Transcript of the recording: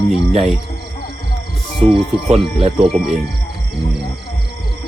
ยิ่งใหญ่ สู่ทุกคนและตัวผมเอง